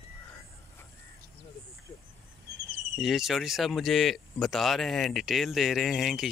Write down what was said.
ये चौधरी साहब मुझे बता रहे हैं, डिटेल दे रहे हैं कि।